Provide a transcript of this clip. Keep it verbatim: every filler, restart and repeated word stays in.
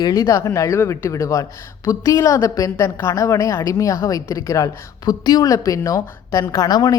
எளிதாக நழுவ விட்டு விடுவாள். புத்தியில்லாத பெண் தன் கணவனை அடிமையாக வைத்திருக்கிறாள். புத்தியுள்ள பெண்ணோ தன் கணவனை.